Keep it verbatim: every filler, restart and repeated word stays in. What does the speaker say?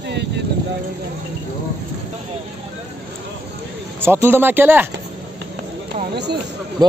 Sotildimi akalar? Qanisiz?